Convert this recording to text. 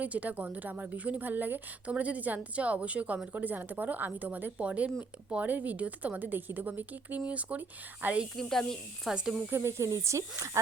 যেটা গন্ধটা আমার ভীষণই ভালো লাগে। তোমরা যদি জানতে চাও অবশ্যই কমেন্ট করে জানাতে পারো, আমি তোমাদের পরের ভিডিওতে তোমাদের দেখিয়ে দেবো আমি কী ক্রিম ইউজ করি। আর এই ক্রিমটা আমি ফার্স্টে মুখে মেখে নিচ্ছি। আর